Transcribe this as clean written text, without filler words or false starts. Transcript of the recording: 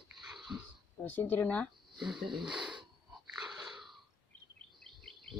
O, sentro na? Sentro.